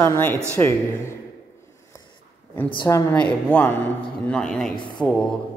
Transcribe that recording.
Terminator 2. In Terminator 1 in 1984,